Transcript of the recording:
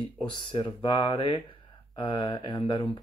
Osservare e andare un